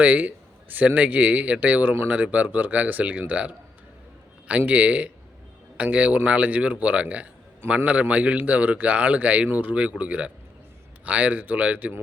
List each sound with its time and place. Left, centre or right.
0.0 s speech: right